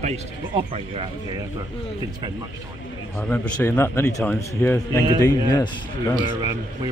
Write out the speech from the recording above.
Based, operated out of here, but didn't spend much time here. I remember seeing that many times. Yeah, Engadine, yes. We were